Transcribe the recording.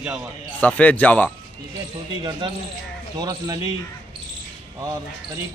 जावा। सफ़ेद जावा, ठीक है, छोटी गर्दन, चौरस नली और।